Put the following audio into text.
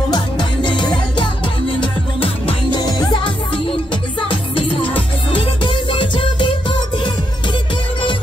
मेरे दिल में जो भी बात है, मेरे दिल में।